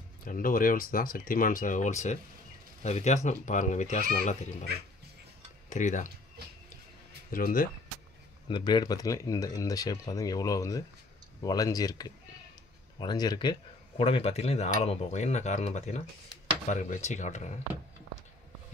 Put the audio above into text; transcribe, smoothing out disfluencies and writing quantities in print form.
ரெண்டும் ஒரே ஹோல்ஸ் தான், சக்திமான் ஹோல்ஸு. அது வித்தியாசம் பாருங்கள், வித்தியாசம் நல்லா தெரியும் பாருங்கள், தெரியுதா? இதில் வந்து இந்த பிளேடு பார்த்திங்கன்னா இந்த ஷேப் பார்த்தீங்கன்னா எவ்வளோ வந்து வளைஞ்சிருக்கு. கூடவே பார்த்திங்கன்னா இது ஆழமாக போகும். என்ன காரணம் பார்த்தீங்கன்னா பாருங்கள், இப்படி வச்சு காட்டுறேன்.